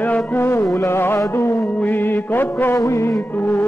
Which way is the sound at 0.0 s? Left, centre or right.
Left.